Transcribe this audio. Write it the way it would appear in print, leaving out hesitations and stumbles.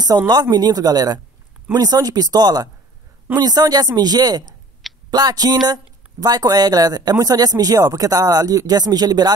São 9mm, galera. Munição de pistola. Munição de SMG. Platina. Vai com... É, galera, é munição de SMG, ó. Porque tá ali de SMG liberado.